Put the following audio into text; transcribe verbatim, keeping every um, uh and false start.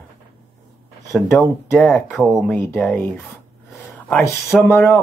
So don't dare call me Dave. I summon up.